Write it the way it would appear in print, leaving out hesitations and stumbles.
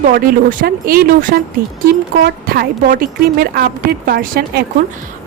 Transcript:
Body lotion, এই লোশনটি কিমকট থাই body ক্রিমের update version এখন।